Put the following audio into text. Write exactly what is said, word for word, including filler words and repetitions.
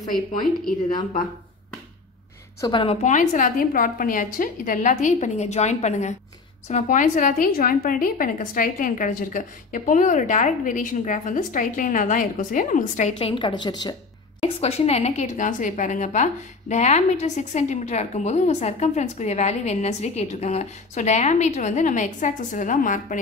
Five point இதுதான்ப்பா. So இப்போ நம்ம பாயிண்ட்ஸ் எல்லாத்தையும் ப்ளாட் பண்ணியாச்சு. இது எல்லாத்தையும் இப்போ நீங்கள் ஜாயின் பண்ணுங்கள். ஸோ நான் பாயிண்ட்ஸ் எல்லாத்தையும் ஜாயின் பண்ணிட்டு இப்போ எனக்கு ஸ்ட்ரைட் லைன் கிடச்சிருக்கு. எப்போவுமே ஒரு direct variation graph வந்து ஸ்ட்ரைட் லைனாக தான் இருக்கும், சரியா? நமக்கு ஸ்ட்ரைட் லைன் கிடச்சிருச்சு. நெக்ஸ்ட் கொஸ்டின் என்ன கேட்டிருக்காங்க சொல்லி பாருங்கப்பா. Diameter six centimetre இருக்கும்போது உங்கள் சர்க்கம்ஃபரன்ஸ்க்குரிய வேல்யூ என்ன சொல்லி கேட்டிருக்காங்க. ஸோ டயாமீட்டர் வந்து நம்ம எக்ஸ் ஆக்சஸில் தான் மார்க் பண்ணி.